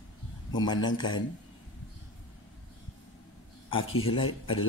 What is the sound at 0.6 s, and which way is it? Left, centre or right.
Speech, centre.